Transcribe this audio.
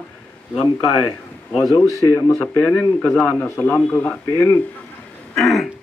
Lamkai ho jouse amasapen in kajana salam kaga pe in.